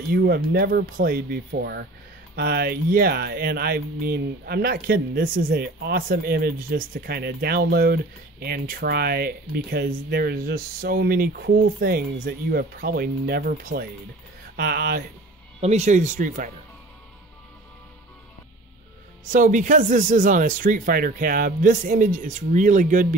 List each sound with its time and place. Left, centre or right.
0.1 s speech: right
19.2 s speech: right